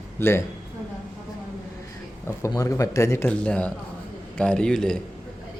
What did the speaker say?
അല്ലേ? അപ്പന്മാർക്ക് പറ്റാഞ്ഞിട്ടല്ല, കരയൂലേ?